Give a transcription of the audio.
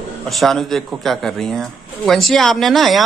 और शानू देखो क्या कर रही हैं। वंशी आपने ना यहाँ।